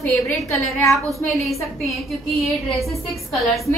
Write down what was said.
Favourite colour है आप उसमें ले सकते हैं, क्योंकि ये ड्रेसेस 6 कलर्स में।